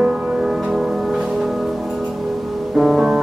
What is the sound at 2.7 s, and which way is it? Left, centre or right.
Music, centre.